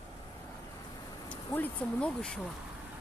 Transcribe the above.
Улица Многышева.